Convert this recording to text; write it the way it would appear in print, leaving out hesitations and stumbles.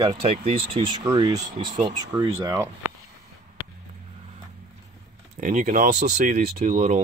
Got to take these two screws, these Phillips screws out. And you can also see these two little